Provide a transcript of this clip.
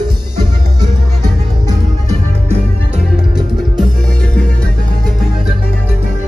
(no speech)